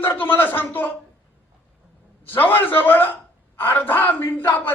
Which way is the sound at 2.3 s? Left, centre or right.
Left.